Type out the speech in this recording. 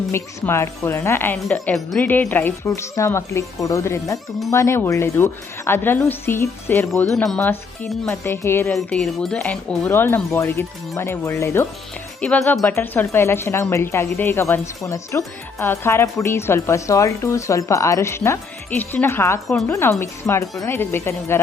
Mix ಮಾಡ್ಕೊಳ್ಳೋಣ. And every day dry ಫ್ರೂಟ್ಸ್ನ ಮಕ್ಳಿಗೆ ಕೊಡೋದ್ರಿಂದ ತುಂಬಾ ಒಳ್ಳೆಯದು. ಅದರಲ್ಲೂ ಸೀಡ್ಸ್ ಇರ್ಬೋದು, ನಮ್ಮ ಸ್ಕಿನ್ ಮತ್ತು ಹೇರ್ ಹೆಲ್ತ್ ಇರ್ಬೋದು, ಆ್ಯಂಡ್ ಓವರಾಲ್ ನಮ್ಮ ಬಾಡಿಗೆ ತುಂಬಾ ಒಳ್ಳೆಯದು. ಇವಾಗ ಬಟರ್ ಸ್ವಲ್ಪ ಎಲ್ಲ ಚೆನ್ನಾಗಿ ಮೆಲ್ಟ್ ಆಗಿದೆ. ಈಗ 1 ಸ್ಪೂನಷ್ಟು ಖಾರ ಪುಡಿ, ಸ್ವಲ್ಪ ಸಾಲ್ಟು, ಸ್ವಲ್ಪ ಅರಿಶಿನ, ಇಷ್ಟನ್ನು ಹಾಕ್ಕೊಂಡು ನಾವು ಮಿಕ್ಸ್ ಮಾಡ್ಕೊಳ್ಳೋಣ. ಇದಕ್ಕೆ ಬೇಕಾ ನೀವು ಗರಂ.